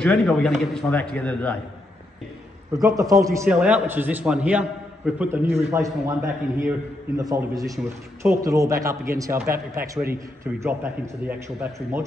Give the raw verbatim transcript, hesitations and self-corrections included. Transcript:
Journey, but we're going to get this one back together today. We've got the faulty cell out, which is this one here. We've put the new replacement one back in here in the faulty position. We've torqued it all back up again, so our battery pack's ready to be dropped back into the actual battery module.